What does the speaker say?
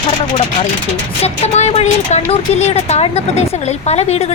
ഭരണകൂടം അറിയിച്ചു. ശക്തമായ മഴയിൽ കണ്ണൂർ ജില്ലയുടെ താഴ്ന്ന പ്രദേശങ്ങളിൽ പല വീടുകളിലും